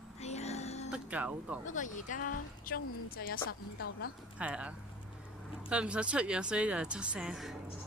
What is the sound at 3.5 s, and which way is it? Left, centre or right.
Speech, left.